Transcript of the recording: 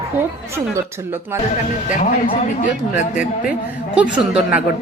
খুব সুন্দর ছিল। তোমাদেরকে আমি দেখাচ্ছি ভিডিও, তোমরা দেখবে, খুব সুন্দর নাগর।